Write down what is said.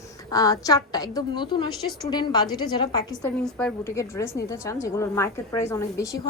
চারটা একদম নতুন আসছে স্টুডেন্ট বাজেটে। যারা পাকিস্তানি ইন্সপায়ার বুটিকের ড্রেস নিতে চান, যেগুলোর মার্কেট প্রাইস অনেক বেশি হয়।